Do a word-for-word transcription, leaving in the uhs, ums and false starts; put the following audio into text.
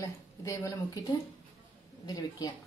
ഇതേപോലെ മുക്കിയിട്ട് ഇതിൽ വെക്കുക.